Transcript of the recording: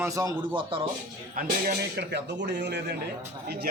స్వామి గుడికి వస్తారు. అంతేగాని ఇక్కడ పెద్ద గుడి ఏం లేదండి. ఈ.